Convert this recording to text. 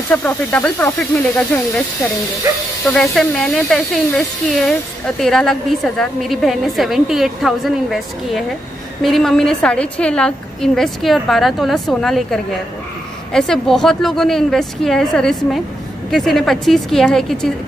अच्छा profit, double profit मिलेगा जो इन्वेस्ट करेंगे। तो वैसे मैंने पैसे इन्वेस्ट किए हैं 13,20,000, मेरी बहन ने 78,000 इन्वेस्ट किए हैं, मेरी मम्मी ने 6.5 लाख इन्वेस्ट किए और 12 तोला सोना लेकर गया है वो। ऐसे बहुत लोगों ने इन्वेस्ट किया है सर इसमें, किसी ने 25 किया है, किसी।